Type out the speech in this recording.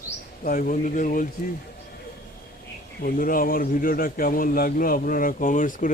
তাই বন্ধুদের বলছি, বন্ধুরা আমার ভিডিওটা কেমন লাগলো আপনারা কমেন্টস করে।